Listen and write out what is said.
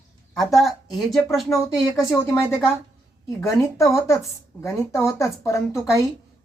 आता हे जे प्रश्न होते हे कसे होते माहिती आहे का, की गणित तर होतंच, गणित तर होतंच, परंतु काही